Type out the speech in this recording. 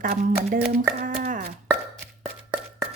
ตำเหมือนเดิมค่ะ